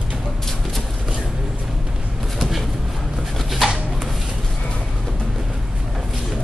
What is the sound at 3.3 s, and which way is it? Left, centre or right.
Pigeon, centre.